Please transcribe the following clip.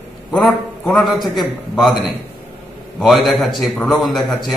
কোনোটা থেকে বাদ নেই। ভয় দেখাচ্ছে, প্রলোভন দেখাচ্ছে।